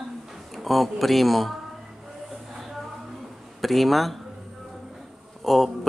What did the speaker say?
O primo. Prima. O.